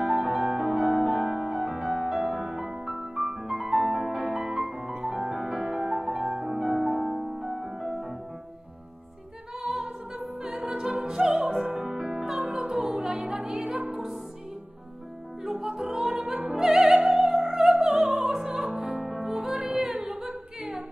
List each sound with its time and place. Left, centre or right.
0.0 s music: centre
10.4 s music: right
12.7 s music: right
13.0 s music: centre
15.4 s music: centre
16.1 s opera: right
16.5 s music: centre
17.9 s music: right
18.9 s music: centre